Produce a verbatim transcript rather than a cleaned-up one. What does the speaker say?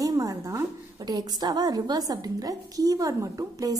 மாதிரி தான், பட் எக்ஸ்ட்ராவாக ரிவர்ஸ் அப்படிங்கிற கீவேர்ட் மட்டும் பிளேஸ்.